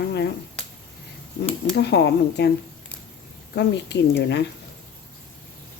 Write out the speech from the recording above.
แล้ว มันก็หอมเหมือนกัน ก็มีกลิ่นอยู่นะ